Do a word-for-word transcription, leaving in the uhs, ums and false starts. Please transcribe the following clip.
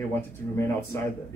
Wanted to remain outside.